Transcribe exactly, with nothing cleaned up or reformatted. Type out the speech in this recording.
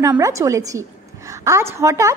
আমরা চলেছি। আজ হঠাৎ।